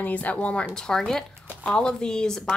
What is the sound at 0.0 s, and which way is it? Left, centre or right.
Speech, left.